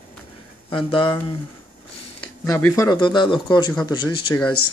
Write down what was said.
And then now before I do that, of course you have to register, guys.